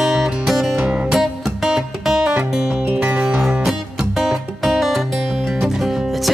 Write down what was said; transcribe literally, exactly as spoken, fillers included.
(no speech)